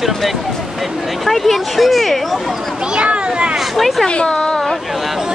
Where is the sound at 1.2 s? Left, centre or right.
Centre.